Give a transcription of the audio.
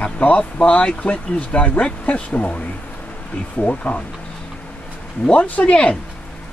Capped off by Clinton's direct testimony before Congress. Once again,